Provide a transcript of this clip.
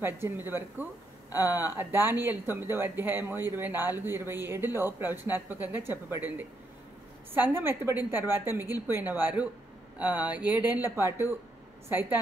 18 వరకు దానియేలు 9వ అధ్యాయము 24, 27లో ప్రవచనాత్మకంగా చెప్పబడింది. సంఘం ఎత్తబడిన తర్వాత మిగిలిపోయిన వారు 7 ఏళ్ల పాటు సైతాన్.